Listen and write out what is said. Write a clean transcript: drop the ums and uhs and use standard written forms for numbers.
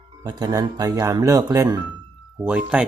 เพราะฉะนั้นพยายามเลิกเล่น หวยใต้